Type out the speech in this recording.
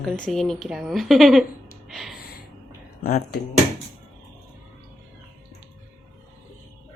செய்ய நிற்கிறாங்க. நாட்டு மீன்.